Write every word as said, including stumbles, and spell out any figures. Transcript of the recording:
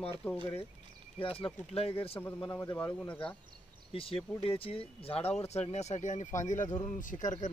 मारतो वगैरे, हे असला कुठलाही गैरसमज मनामध्ये बाळगू नका. ही शेपूट याची झाडावर चढण्यासाठी आणि फांदीला धरून शिकार करण्यासाठी.